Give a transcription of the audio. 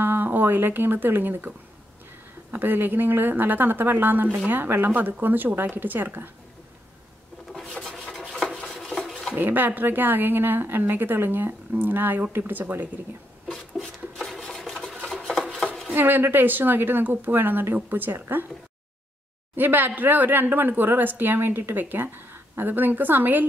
ഓയിലൊക്കെ ഇങ്ങനെ തെളിഞ്ഞ് നിൽക്കും. അപ്പോൾ ഇതിലേക്ക് നിങ്ങൾ നല്ല തണുത്ത വെള്ളമാണെന്നുണ്ടെങ്കിൽ വെള്ളം പതുക്കെ ഒന്ന് ചൂടാക്കിയിട്ട് ചേർക്കാം. ഈ ബാറ്ററൊക്കെ ആകെ ഇങ്ങനെ എണ്ണയ്ക്ക് തെളിഞ്ഞ് ഇങ്ങനെ ആയി ഒട്ടി പിടിച്ച പോലെയൊക്കെ ഇരിക്കും. നിങ്ങൾ ഇതിന്റെ ടേസ്റ്റ് നോക്കിയിട്ട് നിങ്ങൾക്ക് ഉപ്പ് വേണമെന്നുണ്ടെങ്കിൽ ഉപ്പ് ചേർക്കാം. ഈ ബാറ്റർ ഒരു 2 മണിക്കൂർ റെസ്റ്റ് ചെയ്യാൻ വേണ്ടിയിട്ട് വെക്കാം. അതിപ്പോൾ നിങ്ങൾക്ക് സമയം